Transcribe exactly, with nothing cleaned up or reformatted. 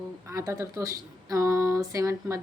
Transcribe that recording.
आता तर तो सेवन्थमध्ये.